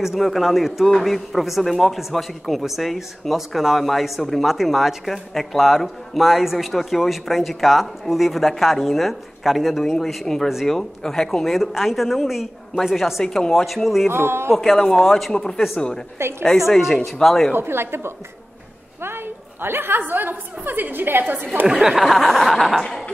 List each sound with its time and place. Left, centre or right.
0.0 s speech: centre
9.9 s speech: centre
14.1 s a man's voice: right
14.5 s speech: centre
15.3 s speech: centre
16.2 s a man's voice: right
16.5 s speech: centre
17.5 s a woman's voice: right
21.6 s speech: centre
21.9 s speech: centre